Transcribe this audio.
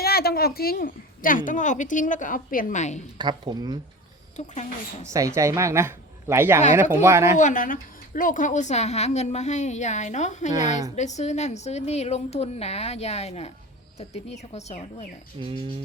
ได้ต้องออกทิ้งจ้ะต้องเอาออกไปทิ้งแล้วก็เอาเปลี่ยนใหม่ ครับผม ทุกครั้งเลยค่ะ ใส่ใจมากนะ หลายอย่างเลยนะผมว่านะ ก็คือนะลูกเขาอุตส่าห์หาเงินมาให้ยายเนาะให้ยายได้ซื้อนั่นซื้อนี่ลงทุนนะยายน่ะแต่ติดหนี้ธกสด้วยแหละ อืม